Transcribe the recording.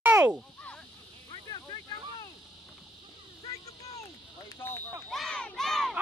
Right there, take that ball. Take the ball.